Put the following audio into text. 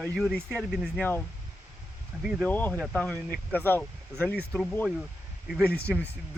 Юрій Сербін зняв відеоогляд, там він, як казав, заліз трубою і виліз чимось.